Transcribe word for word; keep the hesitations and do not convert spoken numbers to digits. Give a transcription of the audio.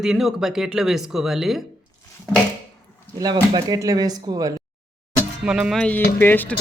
దీన్ని ఒక బకెట్లో వేసుకోవాలి. ఇలా ఒక బకెట్లో వేసుకోవాలి. మనము ఈ పేస్ట్.